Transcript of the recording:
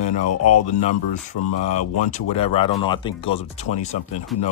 All the numbers from 1 to whatever. I don't know. I think it goes up to 20 something. Who knows?